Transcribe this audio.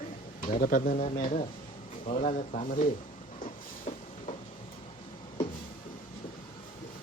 เดี๋ยวแป๊บนึงนะแม่เด้อขอเวลาสัก3 นาที